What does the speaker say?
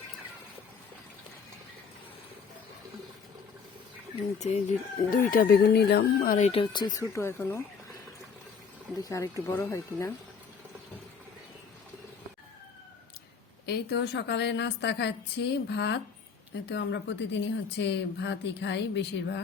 দুইটা বেগুন নিলাম, আর এটা হচ্ছে ছোট এখনো, দেখি আর একটু বড় হয় কিনা। এই তো সকালে নাস্তা খাচ্ছি ভাত। তো আমরা প্রতিদিনই হচ্ছে ভাতই খাই বেশিরভাগ।